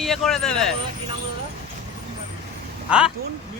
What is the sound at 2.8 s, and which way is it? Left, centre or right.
Speech, centre.